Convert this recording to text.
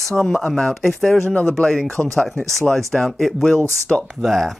Some amount. If there is another blade in contact and it slides down, it will stop there.